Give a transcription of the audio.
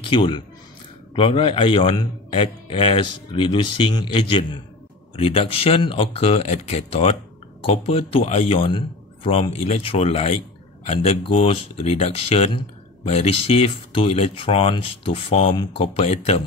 Chloride ion act as reducing agent. Reduction occur at cathode. Copper 2 ion from electrolyte undergoes reduction by receive 2 electrons to form copper atom.